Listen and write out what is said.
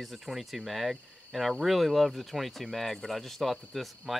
The 22 mag, and I really loved the 22 mag, but I just thought that this might